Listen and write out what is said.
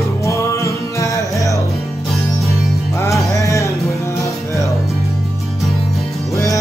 The one that held my hand when I fell. When